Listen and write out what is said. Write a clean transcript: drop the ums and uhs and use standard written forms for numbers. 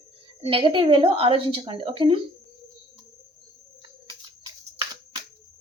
Negative వేలో ఆలోచించకండి, ఓకేనా?